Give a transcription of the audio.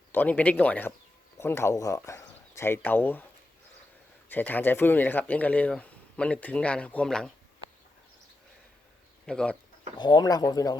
ตอนนี้เป็นเด็กหน่อยนะครับ คนเฒ่าก็ใช้เตา ใช้ถ่านใช้ฟืนนี่นะครับเองก็เลยมานึกถึงได้นะครับความหลัง แล้วก็หอมนะผมพี่น้อง